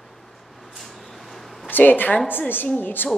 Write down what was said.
所以谈制心一处。